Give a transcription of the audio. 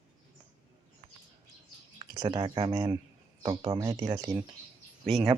กฤษดากาแมนส่งต่อมาให้ธีรศิลป์ วิ่งครับ